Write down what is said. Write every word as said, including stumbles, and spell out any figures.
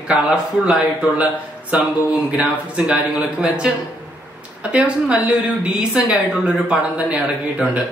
Colourful ആയിട്ടുള്ള സംഭവവും ഗ്രാഫിക്സും കാര്യങ്ങളൊക്കെ വെച്ച് അത്യാവശ്യം നല്ലൊരു ഡീസന്റ് ആയിട്ടുള്ള ഒരു പടം തന്നെ ഇറക്കിയിട്ടുണ്ട്.